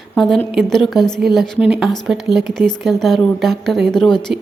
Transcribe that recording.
మదన్ ఇద్దరు కలిసి లక్ష్మిని హాస్పిటల్కి తీసుకెళ్తారు. డాక్టర్ ఎదురు వచ్చి.